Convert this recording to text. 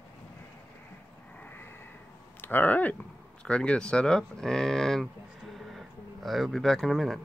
Alright, let's go ahead and get it set up, and I will be back in a minute.